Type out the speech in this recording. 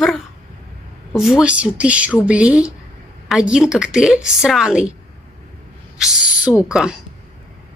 8 тысяч рублей? Один коктейль сраный? Сука.